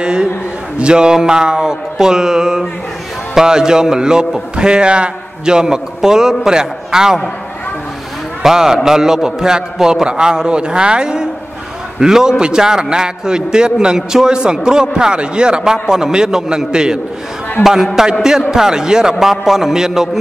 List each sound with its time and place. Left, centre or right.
0.0 s a man's voice: centre
8.4 s a man's voice: centre
17.6 s a man's voice: left
18.0 s a man's voice: centre